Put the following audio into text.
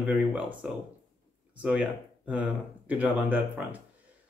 Very well. So yeah, good job on that front.